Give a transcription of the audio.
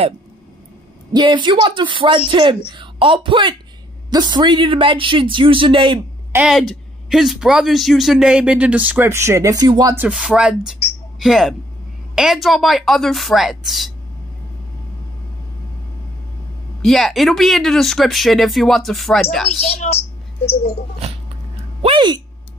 Yeah, if you want to friend him, I'll put the 3D Dimensions username and his brother's username in the description if you want to friend him. And all my other friends. Yeah, it'll be in the description if you want to friend us. Wait!